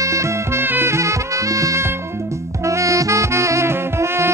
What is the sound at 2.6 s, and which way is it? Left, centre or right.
Saxophone, right.